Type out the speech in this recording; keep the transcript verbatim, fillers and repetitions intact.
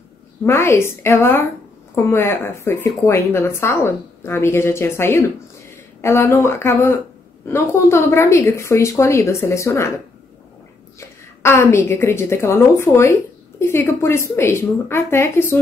Mas ela, como é, foi, ficou ainda na sala, a amiga já tinha saído, ela não acaba não contando pra amiga que foi escolhida, selecionada. A amiga acredita que ela não foi e fica por isso mesmo, até que surge